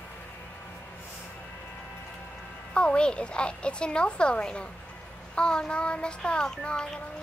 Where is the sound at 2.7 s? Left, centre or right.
Left.